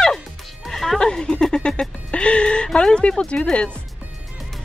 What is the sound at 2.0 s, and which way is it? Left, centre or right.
Music, left.